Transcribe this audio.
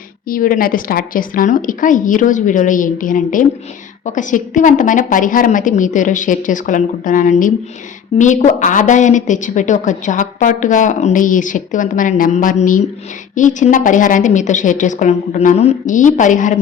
ఈ వీడియోని అయితే స్టార్ట్ చేస్తున్నాను. ఇక ఈరోజు వీడియోలో ఏంటి అని అంటే ఒక శక్తివంతమైన పరిహారం అయితే మీతో ఈరోజు షేర్ చేసుకోవాలనుకుంటున్నానండి. మీకు ఆదాయాన్ని తెచ్చిపెట్టి ఒక జాక్పాట్గా ఉండే ఈ శక్తివంతమైన నెంబర్ని, ఈ చిన్న పరిహారాన్ని మీతో షేర్ చేసుకోవాలనుకుంటున్నాను. ఈ పరిహారం